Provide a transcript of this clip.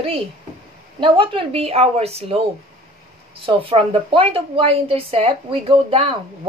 3. Now, what will be our slope? So, from the point of y-intercept, we go down.